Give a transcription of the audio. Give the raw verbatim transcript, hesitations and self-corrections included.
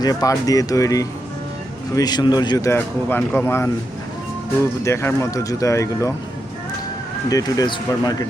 যে পাট দিয়ে তৈরি, খুবই সুন্দর জুতা, খুব আনকমন, খুব দেখার মতো জুতা এগুলো। Day to day super market.